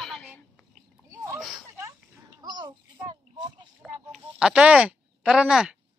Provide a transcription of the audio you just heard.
Oo. Ate, tara na.